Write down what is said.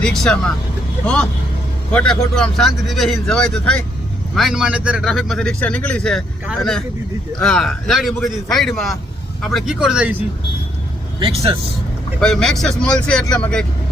રિક્ષામાં હો ખોટા ખોટું આમ શાંતિથી બેસીને જવાય તો થાય. માંડ માંડ અત્યારે ટ્રાફિકમાંથી રિક્ષા નીકળી છે અને હા, ગાડી મૂકી દીધી સાઈડમાં. આપણે કીકોર જઈએ છીએ. મેક્સસ. ભાઈ, મેક્સસ મોલ છે એટલે કંઈક.